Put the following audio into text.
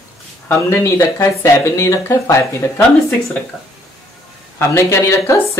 हमने नहीं रखा है 7 नहीं रखा है, 5 नहीं रखा, हमने 6 रखा। हमने क्या नहीं रखा?